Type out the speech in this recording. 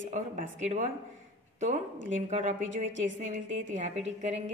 और बास्केटबॉल। तो Limca trophy जो है चेस में मिलती है, तो यहाँ पे टिक करेंगे।